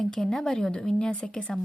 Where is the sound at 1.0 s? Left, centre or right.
Left.